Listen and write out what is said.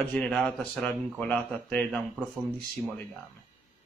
Generata sarà vincolata a te da un profondissimo legame.